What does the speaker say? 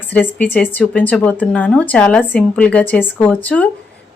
Recipe చేసి చూపించబోతున్నాను. చాలా సింపుల్గా చేసుకోవచ్చు.